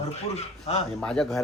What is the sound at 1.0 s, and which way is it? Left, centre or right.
Speech, centre.